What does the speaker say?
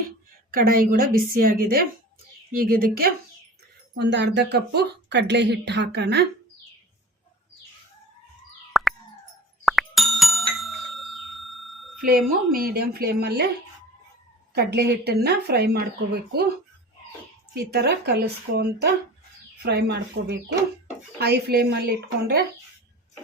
ಕಡಾಯಿ ಕೂಡ ಬಿಸಿಯಾಗಿದೆ. ಈಗ ಇದಕ್ಕೆ ಒಂದು ಅರ್ಧ ಕಪ್ಪು ಕಡಲೆ ಹಿಟ್ಟು ಹಾಕೋಣ. ಫ್ಲೇಮು ಮೀಡಿಯಮ್ ಫ್ಲೇಮಲ್ಲೇ ಕಡಲೆ ಹಿಟ್ಟನ್ನು ಫ್ರೈ ಮಾಡ್ಕೋಬೇಕು. ಈ ಥರ ಕಲಿಸ್ಕೊಂತ ಫ್ರೈ ಮಾಡ್ಕೋಬೇಕು. ಹೈ ಫ್ಲೇಮಲ್ಲಿ ಇಟ್ಕೊಂಡ್ರೆ.